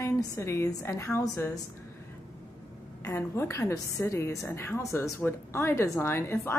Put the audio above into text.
Cities and houses, and what kind of cities and houses would I design if I